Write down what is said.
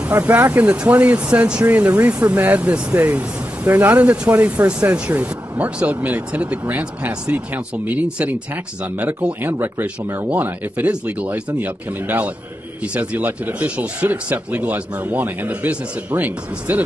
Are back in the 20th century in the reefer madness days. They're not in the 21st century. Mark Seligman attended the Grants Pass City Council meeting setting taxes on medical and recreational marijuana if it is legalized on the upcoming ballot. He says the elected officials should accept legalized marijuana and the business it brings instead of